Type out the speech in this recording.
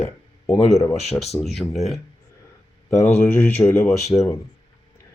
Ona göre başlarsınız cümleye. Ben az önce hiç öyle başlayamadım.